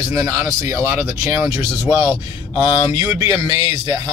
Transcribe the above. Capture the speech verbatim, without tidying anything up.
And then honestly, a lot of the Challengers as well. Um, you would be amazed at how